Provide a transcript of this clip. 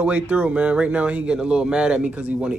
The way through, man. Right now he getting a little mad at me because he want to